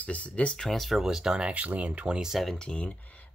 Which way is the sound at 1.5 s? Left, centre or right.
Right.